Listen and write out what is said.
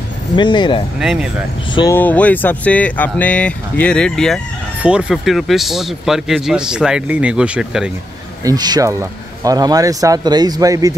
मिल नहीं रहा है। नहीं मिल रहा है। सो वो हिसाब से आपने ये रेट दिया है 450 रुपीज़ पर KG, slightly negotiate करेंगे इंशाल्लाह। और हमारे साथ रईस भाई भी थे।